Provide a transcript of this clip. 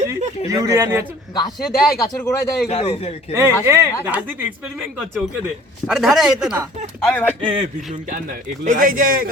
Urea নিয়ে। গাছে দেয়, গাছের গোড়ায় দেয় এগুলো। এ এ রাজদীপ এক্সপেরিমেন্ট করছে, ওকে দে। আরে ধারে এতে না। আরে ভাই। এ বিটনুনকে আর না এগুলো। এই যে।